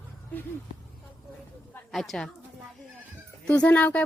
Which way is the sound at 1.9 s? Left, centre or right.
Centre.